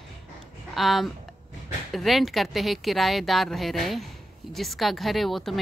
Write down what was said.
Rent करते हैं, किराएदार रह रहे हैं। जिसका घर है वो तो मैं।